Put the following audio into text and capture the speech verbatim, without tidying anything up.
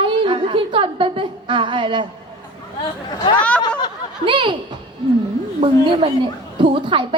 เดี๋ยวกูคิดก่อนไปไป อ่าไอ้เลย นี่หืมมึงนี่มันเนี่ยถูไถไป